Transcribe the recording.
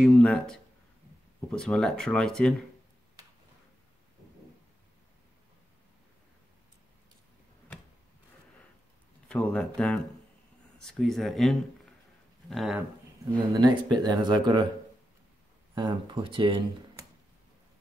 That we'll put some electrolyte in. Fold that down, squeeze that in, and then the next bit then is I've got to put in.